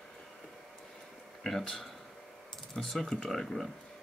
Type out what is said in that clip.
at a circuit diagram.